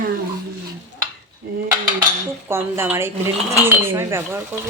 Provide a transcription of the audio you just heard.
খুব কম দাম। আর এই প্লেটগুলো সবসময় ব্যবহার করবো।